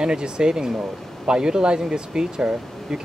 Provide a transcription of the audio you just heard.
Energy saving mode. By utilizing this feature, you